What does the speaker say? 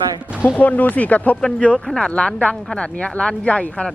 ทุกคนดูสิกระทบกันเยอะขนาดร้านดังขนาดเนี้ยร้านใหญ่ขนาด